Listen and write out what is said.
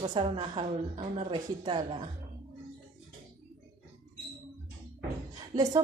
Pasaron a una rejita a la... Le.